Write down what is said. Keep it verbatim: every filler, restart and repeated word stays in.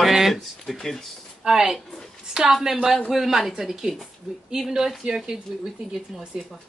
The kids, the kids. All right. Staff member will monitor the kids. We, even though it's your kids, we, we think it's more safer.